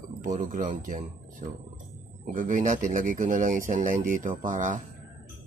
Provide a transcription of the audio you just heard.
Puro ground dyan. So, ang gagawin natin, lagay ko na lang isang line dito para